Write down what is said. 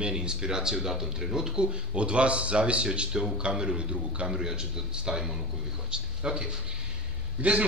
Meni inspiracija u datom trenutku, od vas zavisi hoćete ovu kameru ili drugu kameru, ja ću da stavim onu koju vi hoćete. Ok. Gde smo?